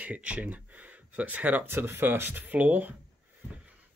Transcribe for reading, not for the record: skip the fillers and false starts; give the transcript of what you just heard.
Kitchen. So let's head up to the first floor.